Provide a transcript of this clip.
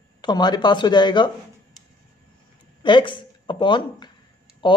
तो हमारे पास हो जाएगा x upon.